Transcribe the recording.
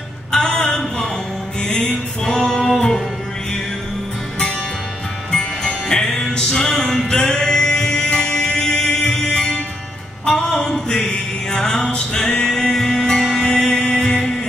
I'm longing for you. And someday on thee I'll stand.